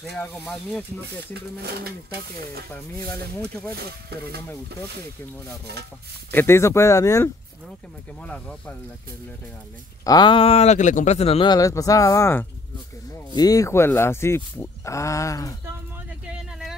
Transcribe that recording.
Sea algo más mío, sino que simplemente una amistad que para mí vale mucho, pues, pero no me gustó que quemó la ropa. ¿Qué te hizo, pues, Daniel? No, que me quemó la ropa, la que le regalé. Ah, la que le compraste la nueva la vez pasada, va. Lo quemó. Híjole, así. Ah.